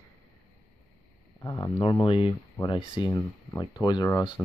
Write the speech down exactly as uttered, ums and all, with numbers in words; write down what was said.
Um, normally what I see in like Toys R Us.